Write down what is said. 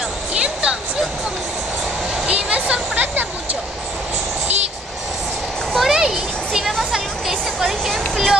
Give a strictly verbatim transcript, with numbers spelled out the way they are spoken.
Y entonces, y me sorprende mucho. Y por ahí, si vemos algo que dice, por ejemplo,